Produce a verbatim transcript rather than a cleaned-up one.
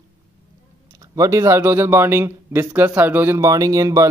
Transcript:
What is hydrogen bonding? Discuss hydrogen bonding in biology.